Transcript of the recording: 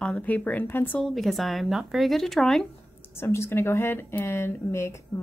on the paper and pencil because I'm not very good at drawing. So I'm just going to go ahead and make